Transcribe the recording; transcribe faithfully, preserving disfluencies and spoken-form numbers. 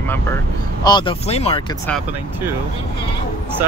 Remember. Oh, the flea market's happening too. Mm-hmm. So.